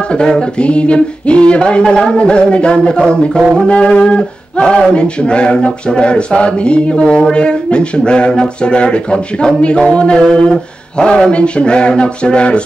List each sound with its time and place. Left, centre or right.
0.4 s male singing: left